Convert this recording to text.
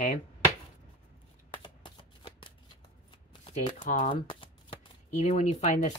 Okay? Stay calm. Even when you find this